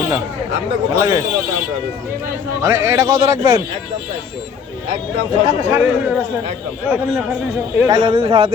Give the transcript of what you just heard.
না ভালো লাগে। আরে এটা কত রাখবেন? একদম 400, একদম 600, একদম। কাইলা।